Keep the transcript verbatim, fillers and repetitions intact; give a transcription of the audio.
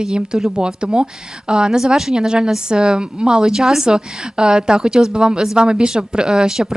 Їм ту любов. Тому на завершення, на жаль, у нас мало часу, та хотілося б вам з вами більше ще.